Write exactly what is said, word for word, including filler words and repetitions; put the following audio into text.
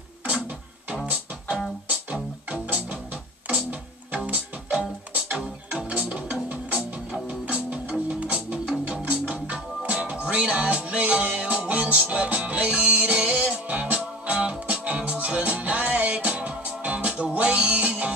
Green-eyed lady, windswept lady, rules the night the way you.